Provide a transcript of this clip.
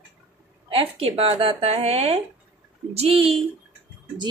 F के बाद आता है जी। जी।